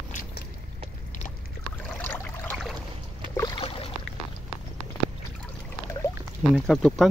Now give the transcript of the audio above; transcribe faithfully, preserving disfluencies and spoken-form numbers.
Này câu chục tấn.